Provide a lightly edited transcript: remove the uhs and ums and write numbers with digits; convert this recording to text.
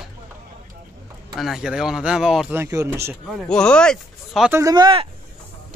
Mana akalar, yonidan va ortidan ko'rinishi. Voy, sotildimi?